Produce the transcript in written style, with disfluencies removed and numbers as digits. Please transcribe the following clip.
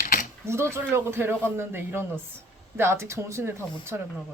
묻어주려고 데려갔는데 일어났어. 근데 아직 정신을 다 못 차렸나 봐요.